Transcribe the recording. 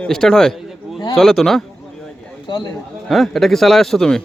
Start হয়? চলে তো না? চলে। হ্যাঁ, এটা কি চালায় আসছো তুমি?